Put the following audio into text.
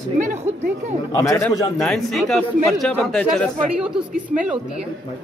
मैंने खुद देखा है। आप मैडम 9C का पर्चा बनता है चरस पड़ी हो तो उसकी स्मेल होती है।